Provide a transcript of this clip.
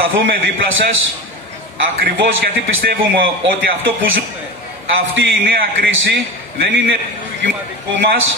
Σταθούμε δίπλα σας, ακριβώς γιατί πιστεύουμε ότι αυτό που ζούμε, αυτή η νέα κρίση, δεν είναι δημιούργημα δικό μας.